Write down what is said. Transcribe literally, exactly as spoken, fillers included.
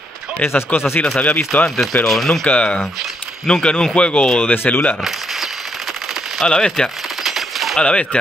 Esas cosas sí las había visto antes, pero nunca, nunca en un juego de celular. A la bestia. A la bestia.